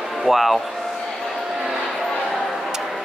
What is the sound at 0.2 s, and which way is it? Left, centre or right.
Speech, centre.